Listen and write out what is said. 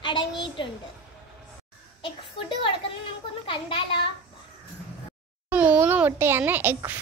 അടങ്ങിയിട്ടുണ്ട്. Egg food കൊടുക്കുന്നത് നമുക്കൊന്ന് കണ്ടാലോ? 3 മുട്ടയാണ് എഗ്.